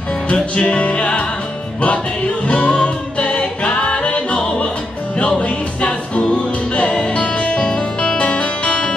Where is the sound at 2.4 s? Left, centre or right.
Left.